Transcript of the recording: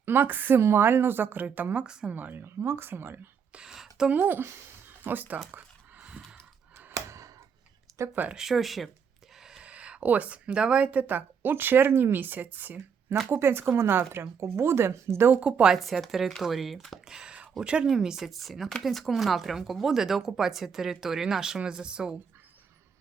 Максимально закрита. Максимально. Максимально. Тому ось так. Тепер, що ще? Ось, давайте так. У червні місяці на Куп'янському напрямку буде деокупація території. У червні місяці на Куп'янському напрямку буде деокупація території нашими ЗСУ.